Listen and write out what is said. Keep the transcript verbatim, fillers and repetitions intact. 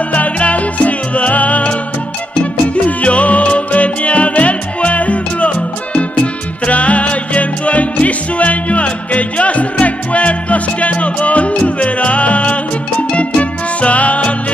La gran ciudad. Yo venía del pueblo, trayendo en mi sueño aquellos recuerdos que no volverán. Salí.